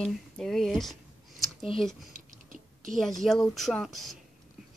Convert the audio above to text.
There he is. And he has yellow trunks.